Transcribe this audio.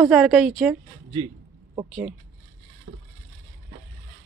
हज़ार का ईच है? जी। ओके।